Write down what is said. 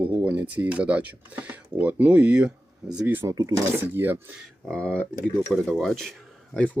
Обслуговування цієї задачі. От. Ну і, звісно, тут у нас є відеопередавач iFly.